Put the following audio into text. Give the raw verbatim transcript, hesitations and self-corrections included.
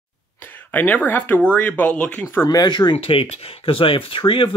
I never have to worry about looking for measuring tapes because I have three of